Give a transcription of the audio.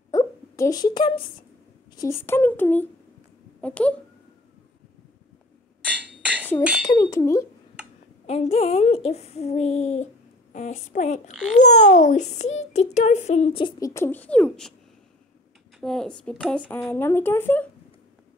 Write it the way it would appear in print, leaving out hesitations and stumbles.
Oh, there she comes. She's coming to me. Okay. She was coming to me. And then if we spawn it, whoa, see, the dolphin just became huge. Well, it's because normal dolphin.